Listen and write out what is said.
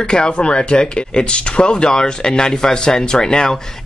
Cow from RadTech. It's $12.95 right now.